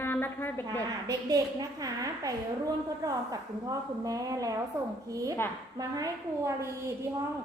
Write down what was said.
านนะคะเด็ก ค่ะเด็กๆนะคะไปร่วมทดลองกับคุณพ่อคุณแม่แล้วส่งคลิป ค่ะ มาให้ครูวารีที่ห้อง